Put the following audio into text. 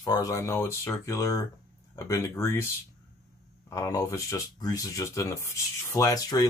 As far as I know, it's circular. I've been to Greece. I don't know if it's just Greece is just in a flat straight.